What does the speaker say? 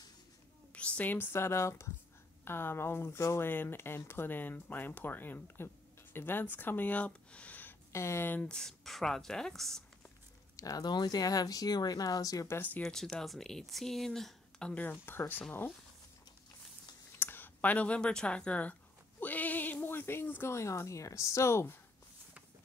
Same setup. I'll go in and put in my important events coming up and projects. The only thing I have here right now is your best year 2018 under personal. My November tracker, way more things going on here. So